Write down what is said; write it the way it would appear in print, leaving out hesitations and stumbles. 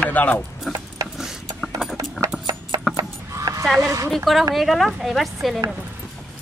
দাঁড়াও। চালের গুঁড়ি করা হয়ে গেল, এবার সেলে নেব।